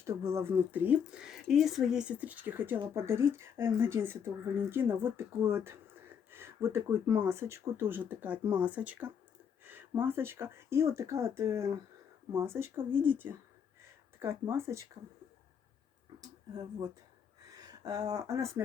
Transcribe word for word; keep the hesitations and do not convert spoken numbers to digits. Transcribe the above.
Что было внутри. И своей сестричке хотела подарить э, на День Святого Валентина вот такую вот, вот такую вот масочку, тоже такая вот масочка, масочка. И вот такая вот э, масочка, видите? Такая вот масочка. Э, вот. Она с.